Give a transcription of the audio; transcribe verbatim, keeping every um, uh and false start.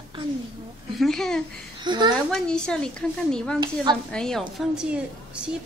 按钮。我来问一下你，看看你忘记了没有？放弃西。